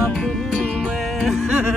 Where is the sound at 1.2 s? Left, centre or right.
Centre.